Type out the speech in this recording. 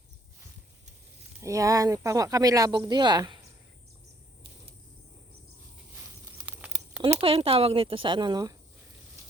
Ayan, pangwa kami labog diyo ah. Ano kaya ang tawag nito sa ano no?